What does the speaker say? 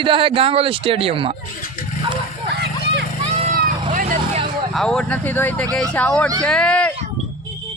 દીધા છે ગાંગોલી સ્ટેડિયમમાં. આઉટ નથી તો તે કે છે આઉટ છે.